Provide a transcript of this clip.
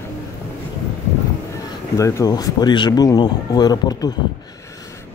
До этого в Париже был, но в аэропорту.